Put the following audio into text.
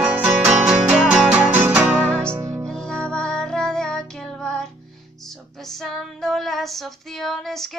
Y ahora estás en la barra de aquel bar, sopesando las opciones que